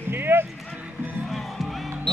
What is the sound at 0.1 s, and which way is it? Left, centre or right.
Run, right.